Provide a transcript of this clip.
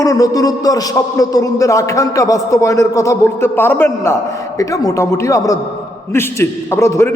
কোনো নতুনত্ব আর স্বপ্ন, তরুণদের আকাঙ্ক্ষা বাস্তবায়নের কথা বলতে পারবেন না, এটা মোটামুটি আমরা নিশ্চিত, আমরা ধরে।